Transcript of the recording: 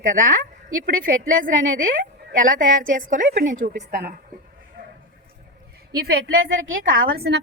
కదా. ఇప్పుడు ఈ ఫెర్టిలైజర్ అనేది ఎలా తయారు చేసుకోవాలో ఇప్పుడు నేను చూపిస్తాను. ఈ ఫెర్టిలైజర్కి కావలసిన